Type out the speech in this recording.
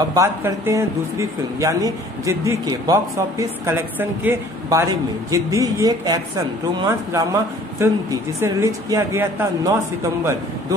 अब बात करते हैं दूसरी फिल्म यानी जिद्दी के box office collection के बारे में। जिद्दी ये एक action romance drama film थी जिसे रिलीज किया गया था 9 सितंबर।